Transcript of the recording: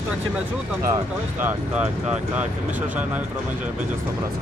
W trakcie meczu tam Tak. Myślę, że na jutro będzie 100%.